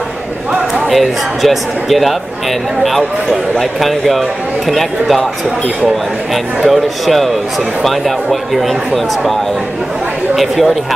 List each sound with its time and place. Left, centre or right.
0.8 s speech: centre
6.3 s speech: centre